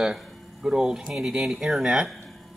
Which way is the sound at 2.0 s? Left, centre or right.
Centre.